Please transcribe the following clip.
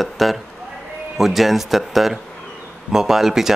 70, Ujjain 77, Bhopal 85।